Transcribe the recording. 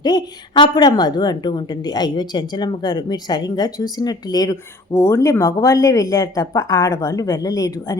అప్పుడు ఆ మధు అంటూ ఉంటుంది, అయ్యో చంచలమ్మ గారు మీరు సరిగ్గా చూసినట్టు లేరు, ఓన్లీ మగవాళ్ళే వెళ్ళారు తప్ప ఆడవాళ్ళు వెళ్ళలేదు అని.